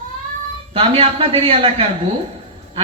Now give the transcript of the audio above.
তো আমি আপনাদেরই এলাকার বউ।